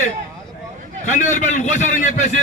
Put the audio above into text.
Conveyor belt కోసారని చెప్పేసి.